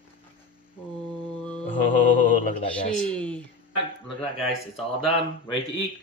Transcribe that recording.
Oh, look at that, guys. Look at that, guys. It's all done. Ready to eat.